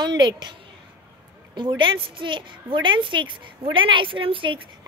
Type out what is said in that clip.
It. Wooden sticks, wooden ice cream sticks.